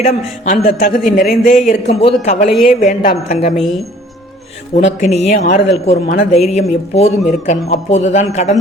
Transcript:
அந்த தகுதி நிறைந்தே இருக்கும்போது கவலையே வேண்டாம் தங்கமே. உனக்கு நீயே ஆறுதல் கூறும் மன தைரியம் எப்போதும் இருக்கணும். அப்போதுதான் கடந்து.